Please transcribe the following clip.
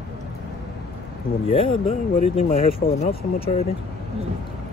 Well, yeah, duh. Why do you think my hair's falling out so much already?